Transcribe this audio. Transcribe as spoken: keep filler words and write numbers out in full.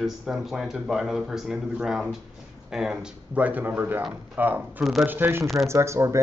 Is then planted by another person into the ground, and write the number down. Um, for the vegetation transects or